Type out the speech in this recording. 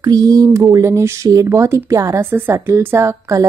Cream golden shade, बहुत ही प्यारा सा सटल सा कलर।